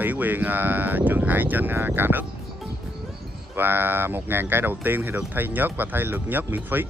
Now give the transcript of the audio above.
Ủy quyền Trường Hải trên cả nước. Và 1.000 cây đầu tiên thì được thay nhớt và thay lượt nhớt miễn phí.